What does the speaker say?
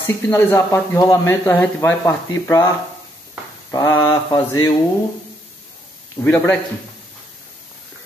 Assim que finalizar a parte de rolamento, a gente vai partir para fazer o virabrequim.